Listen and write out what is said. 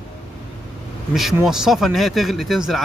مش موصفه ان هي تغلي تنزل.